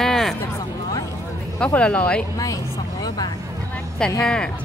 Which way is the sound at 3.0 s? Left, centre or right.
Left.